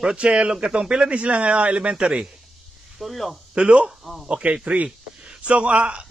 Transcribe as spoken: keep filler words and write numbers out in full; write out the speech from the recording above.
Rochelle, og katong pila ni sila nga elementary? Tulo. Tulo? Oh. Okay, three. So, uh,